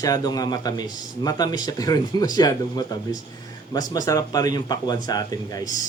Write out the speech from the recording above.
Masyadong matamis. Matamis siya pero hindi masyadong matamis. Mas masarap pa rin yung pakwan sa atin, guys.